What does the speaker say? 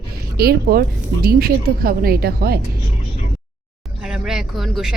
এরপর ডিম সেদ্ধ খাবো না, এটা হয়? আর আমরা এখন গোসাই।